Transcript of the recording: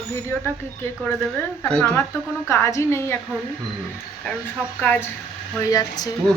ভিডিওটা কে কে করে দেবে, কারণ আমার তো কোনো কাজই নেই এখন, কারণ সব কাজ হয়ে যাচ্ছে।